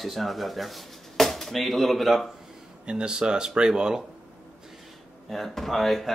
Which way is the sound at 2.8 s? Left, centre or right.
Centre.